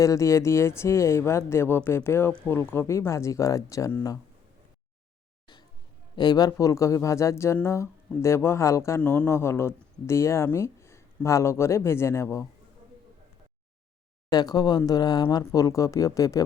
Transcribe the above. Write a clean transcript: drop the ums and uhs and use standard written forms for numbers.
তেল দিয়ে দিয়েছি। এইবার দেব পেঁপে ও ফুলকপি ভাজি করার জন্য। এইবার ফুলকপি ভাজার জন্য দেব হালকা নুন ও হলুদ দিয়ে আমি ভালো করে ভেজে নেব। দেখো বন্ধুরা, আমার ফুলকপি ও পেঁপে।